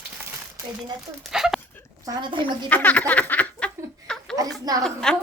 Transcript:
Pwede na to. Saka na tayo magkita-kita. Alis na ako.